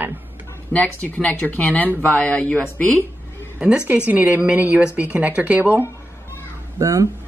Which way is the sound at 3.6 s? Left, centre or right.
Centre.